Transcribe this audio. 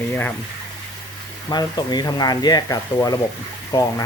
นี้นะครับ ม่านน้ำตกนี้ทำงานแยกกับตัวระบบกรองนะ